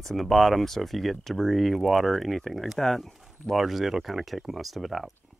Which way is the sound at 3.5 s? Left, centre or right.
Centre.